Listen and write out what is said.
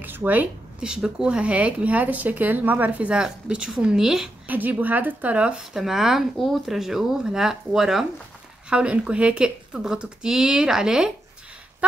شوي تشبكوها هيك بهذا الشكل، ما بعرف إذا بتشوفوا منيح. تجيبوا هذا الطرف، تمام، وترجعوه لورا. حاولوا انكم هيك تضغطوا كتير عليه.